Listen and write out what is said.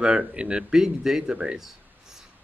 In a big database.